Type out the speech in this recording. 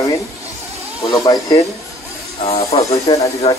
Win, followed by Chen. Fourth position, Aliza.